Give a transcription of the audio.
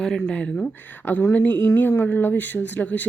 ഉണ്ടായിരുന്നു. അതുകൊണ്ട് തന്നെ ഇനി അങ്ങോട്ടുള്ള വിഷ്വൽസിലൊക്കെ.